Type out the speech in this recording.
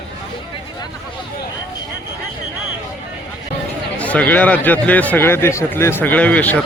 सगळ्या राज्यातले, सगळ्या देशातले, सगळ्या वेशात.